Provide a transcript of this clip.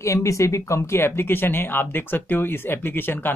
MB से भी कम की एप्लीकेशन है। आप देख सकते हो इस एप्लीकेशन का।